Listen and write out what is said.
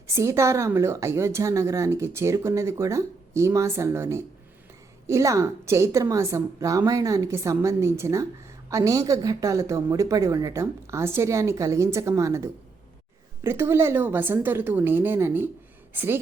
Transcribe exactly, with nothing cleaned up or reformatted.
సీతారాములు అయోధ్య నగరానికి చేరుకున్నది కూడా ఈ మాసంలోనే. ఇలా చైత్రమాసం రామాయణానికి సంబంధించిన అనేక ఘట్టాలతో ముడిపడి ఉండటం ఆశ్చర్యాన్ని కలిగించక మానదు. ఋతువులలో వసంత ఋతువు నేనేనని శ్రీ.